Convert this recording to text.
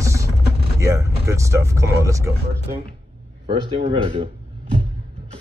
Yeah, good stuff. Come on, let's go. First thing we're gonna do.